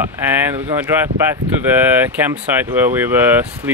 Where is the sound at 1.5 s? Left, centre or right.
Centre.